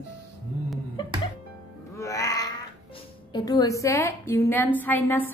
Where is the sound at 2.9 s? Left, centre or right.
Centre.